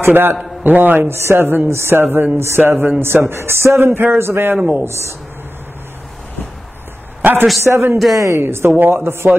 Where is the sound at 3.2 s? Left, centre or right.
Right.